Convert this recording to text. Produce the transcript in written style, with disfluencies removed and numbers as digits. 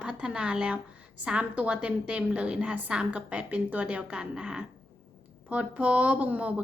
พัฒนาแล้ว 3 ตัวเต็มๆเลยนะคะ3กับ 8 เป็นตัวเดียวกันนะคะ โพดโพบงโม